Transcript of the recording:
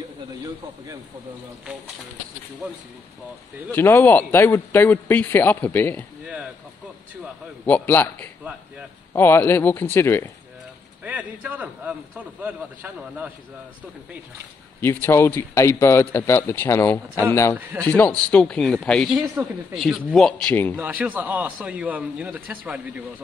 The yoke off again for the bolts, so if you want to. But they look Do you know what? They would beef it up a bit. Yeah, I've got two at home. What, black? Black, yeah. All right, we'll consider it. Yeah. But yeah, did you tell them? I told a bird about the channel and now she's stalking the page now. You've told a bird about the channel and now she's not stalking the page. She is stalking the page. She's watching. No, she was like, oh, I saw you, you know the test ride video. I was